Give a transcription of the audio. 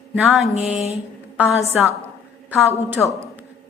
နငယ်ပစောက်ဖဥထုပ်။